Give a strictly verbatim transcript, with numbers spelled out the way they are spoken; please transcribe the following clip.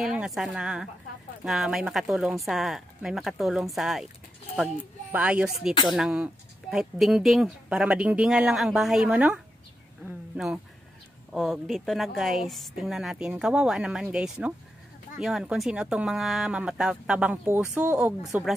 Nga sana nga may makatulong sa may makatulong sa pagpaayos dito ng kahit dingding para madingdingan lang ang bahay mo, no? Mm. No. O dito na guys, tingnan natin. Kawawa naman guys, no? Yon, kung sino tong mga mamatabang puso o sobra.